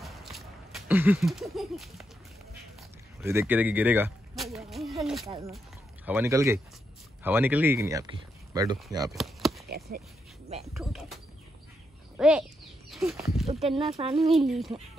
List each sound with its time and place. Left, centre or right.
0.0 s a sound: centre
3.2 s speech: centre
9.1 s chop: centre
9.7 s a sound: right
10.8 s speech: centre
12.2 s speech: centre
13.7 s speech: centre
14.1 s speech: centre